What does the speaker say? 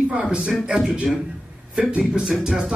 85% estrogen, 15% testosterone.